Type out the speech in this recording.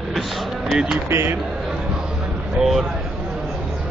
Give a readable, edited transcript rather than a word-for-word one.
ये जी पेन और।